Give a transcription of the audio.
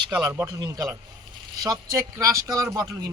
Colour, bottle green colour, সবচেয়ে crush colour bottle green.